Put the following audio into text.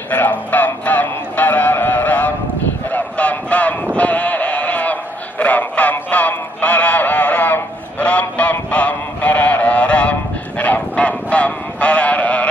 Ram pam pam parararam, ram pam pam parararam, ram pam pam parararam, ram pam pam parararam, ram pam pam parararam.